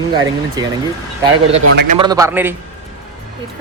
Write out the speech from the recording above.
കാര്യങ്ങളും ചെയ്യണമെങ്കിൽ താഴെ കൊടുത്ത കോൺടാക്ട് നമ്പർ ഒന്ന് പറഞ്ഞേരി.